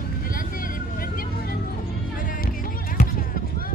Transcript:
Delante del primer tiempo era. Pero es que te cansa.